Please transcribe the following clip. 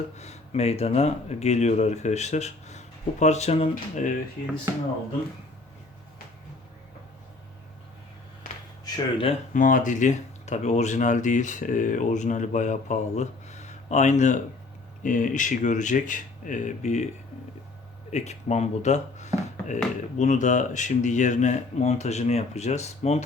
Meydana geliyor arkadaşlar. Bu parçanın yenisini aldım. Şöyle madili, tabi orijinal değil, orijinali bayağı pahalı. Aynı işi görecek bir ekipman bu da. Bunu da şimdi yerine montajını yapacağız.